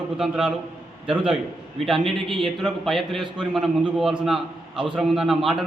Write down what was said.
కుతంత్రాలు జరుగుతాయి. వీటన్నిటికీ ఎత్తులకు పై ఎత్తులు వేసుకొని మనం ముందుకు పోవాల్సిన అవసరం ఉందన్న మాటను.